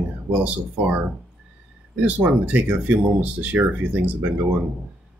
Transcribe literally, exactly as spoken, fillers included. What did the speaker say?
Well so far. I just wanted to take a few moments to share a few things that have been going.